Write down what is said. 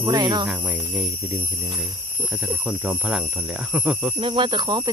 บ่ได้เนาะ ห่างใหม่ไงไปดึงขึ้นยังไงถ้าจะคนจอมพลังทนแล้ว นึกว่าจะของเป็น